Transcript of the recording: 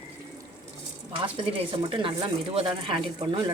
பாஸ்மதி ரைஸை மட்டும் நல்லா மெதுவாக தாங்க ஹேண்டில் பண்ணணும்.